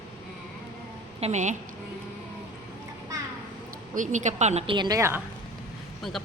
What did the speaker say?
ใช่ไหม กระเป๋า อุ๊ยมีกระเป๋านักเรียนด้วยเหรอเหมือนกระ